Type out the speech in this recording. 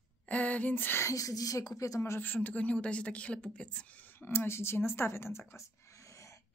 Więc jeśli dzisiaj kupię, to może w przyszłym tygodniu uda się taki chleb upiec. Jeśli dzisiaj nastawię ten zakwas.